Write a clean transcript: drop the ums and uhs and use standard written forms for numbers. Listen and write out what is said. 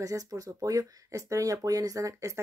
Gracias por su apoyo. Espero y apoyen esta.